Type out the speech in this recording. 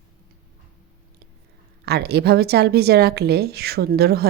আর এভাবে চাল ভিজে রাখলে সুন্দর হয়।